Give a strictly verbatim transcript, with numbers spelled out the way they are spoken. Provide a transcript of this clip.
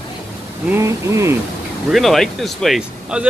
Mm-mm. We're gonna like this place. How's